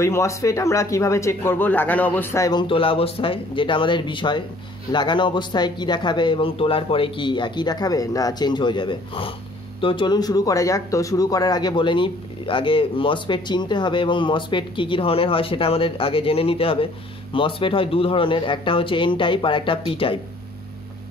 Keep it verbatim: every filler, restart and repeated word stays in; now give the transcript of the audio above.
ওই মসফেট আমরা কিভাবে চেক করব লাগানো অবস্থায় এবং তোলা অবস্থায়, যেটা আমাদের বিষয়। লাগানো অবস্থায় কি দেখাবে এবং তোলার পরে কি একই দেখাবে না চেঞ্জ হয়ে যাবে। তো চলুন শুরু করা যাক। তো শুরু করার আগে বলে নিই, আগে মসফেট চিনতে হবে এবং মসফেট কী কী ধরনের হয় সেটা আমাদের আগে জেনে নিতে হবে। মসফেট হয় দু ধরনের, একটা হচ্ছে এন টাইপ আর একটা পি টাইপ।